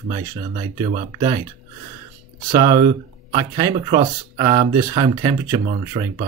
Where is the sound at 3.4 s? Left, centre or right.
Centre.